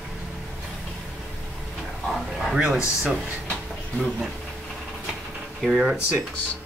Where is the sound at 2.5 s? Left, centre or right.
Centre.